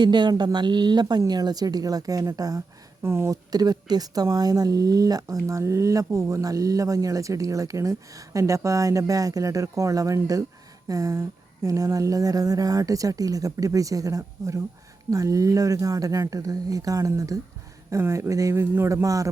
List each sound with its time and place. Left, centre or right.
0.0 s speech: right
1.3 s speech: right
3.0 s speech: right
3.5 s speech: right
18.0 s speech: right